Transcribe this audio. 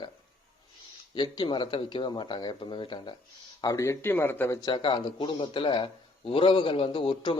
எட்டி மரத்தை வைக்கவே மாட்டாங்க எப்பவுமே வீட்டாண்ட. அப்படி எட்டி மரத்தை வச்சாக்கா அந்த குடும்பத்தில் உறவுகள் வந்து ஒற்றுமை.